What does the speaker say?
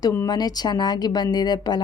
ತುಂಬಾ ಚೆನ್ನಾಗಿ ಬಂದಿದೆ ಪಲಾವ್.